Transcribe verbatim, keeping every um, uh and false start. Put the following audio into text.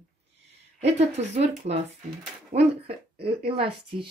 Этот узор классный. Он эластичный.